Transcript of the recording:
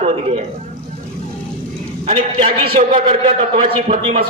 दिली आहे आणि त्यागी सेवकाकडच्या तत्वाची प्रतिमा.